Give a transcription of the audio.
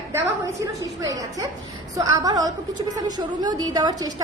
দেওয়া হয়েছিল, শেষ হয়ে গেছে। সো আবার অল্প কিছু পিস আমি শোরুমেও দিয়ে দেওয়ার চেষ্টা।